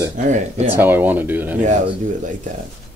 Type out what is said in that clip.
All right. That's how I want to do it anyways. Yeah, I would do it like that.